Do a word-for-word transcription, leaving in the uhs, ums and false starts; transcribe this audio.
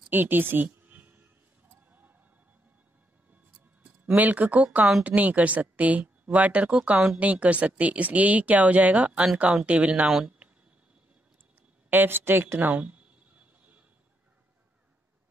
E T C. Milk को count नहीं कर सकते, वाटर को काउंट नहीं कर सकते, इसलिए ये क्या हो जाएगा? Uncountable noun, abstract noun.